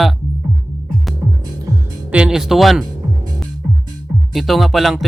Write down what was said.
10:1. Ito nga palang.